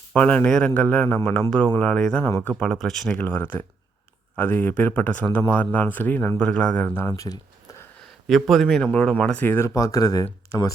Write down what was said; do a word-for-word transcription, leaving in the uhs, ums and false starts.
பல நேரங்களில் நம்ம நம்புகிறவங்களாலே தான் நமக்கு பல பிரச்சனைகள் வருது. அது எப்பேற்பட்ட சொந்தமாக இருந்தாலும் சரி, நண்பர்களாக இருந்தாலும் சரி. எப்போதுமே நம்மளோட மனசு எதிர்பார்க்கறது நம்ம.